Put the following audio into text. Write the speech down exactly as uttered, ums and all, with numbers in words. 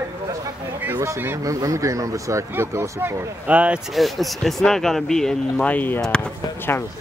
Hey, what's your name? Let, let me get your number so I can get the what's it called. Uh, it's it's it's not gonna be in my uh, channel.